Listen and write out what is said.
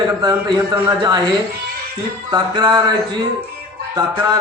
यंत्रणा जी आहे ती तक्रार.